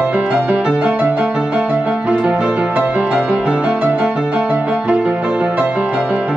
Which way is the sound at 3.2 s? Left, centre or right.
Centre.